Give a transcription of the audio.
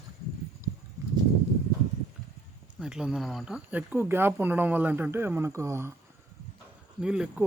ఇట్లా ఉందన్నమాట. ఎక్కువ గ్యాప్ ఉండడం వల్ల ఏంటంటే మనకు నీళ్ళు ఎక్కువ.